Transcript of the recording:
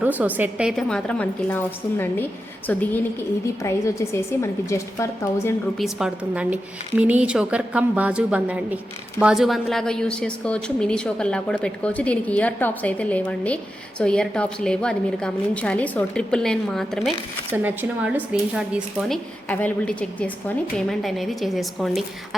So set అయితే మాత్రం మనకి ఇలా వస్తుందండి. సో దీనికి ఇది ప్రైస్ వచ్చేసేసి మనకి just for 1000 rupees పడుతుందండి. Mini choker come బాజు బంద్ అండి. బాజు బంద్ లాగా యూస్ చేసుకోవచ్చు, మినీ చోకర్ లాగా కూడా పెట్టుకోవచ్చు. దీనికి ఇయర్ టాప్స్ అయితే లేవండి. So ear tops లేవు, అది మీరు గమనించాలి. సో 999 మాత్రమే. సో నచ్చిన వాళ్ళు స్క్రీన్ షాట్ తీసుకొని అవైలబిలిటీ చెక్ చేసుకొని పేమెంట్ అనేది చేసేసుకోండి.